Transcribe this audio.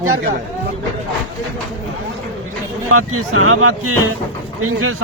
बाकी 6 बाकी 300.